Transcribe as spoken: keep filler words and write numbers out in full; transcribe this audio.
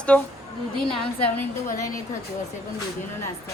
તો દૂધી નામ સાંભળીને તો બધા નહીં થતું હશે, પણ દૂધીનો નાસ્તો.